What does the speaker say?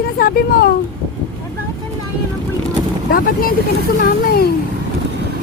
Sinasabi mo? Eh, bakit ang layo na po yung Dapat nga hindi ka na sumama eh.